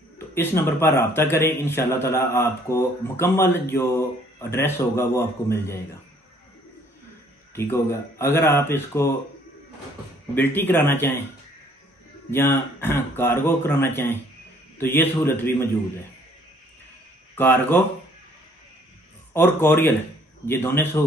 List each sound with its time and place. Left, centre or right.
0.3 s a man's voice: centre
7.5 s a man's voice: centre
10.3 s speech: centre
12.3 s a man's voice: centre
17.4 s speech: centre
19.3 s speech: centre